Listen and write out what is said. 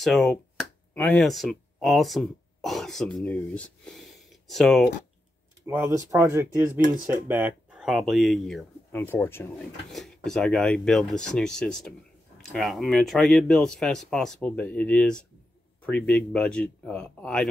So I have some awesome, awesome news. So while this project is being set back probably a year, unfortunately, because I got to build this new system. I'm going to try to get it built as fast as possible, but it is a pretty big budget item.